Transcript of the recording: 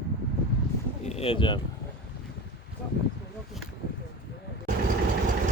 I jedziemy.